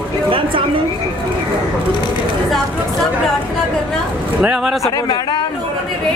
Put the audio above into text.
Ma'am सामने। बस आप लोग सब प्रार्थना करना। नहीं, हमारा सपोर्ट। मैडम। लोगों ने।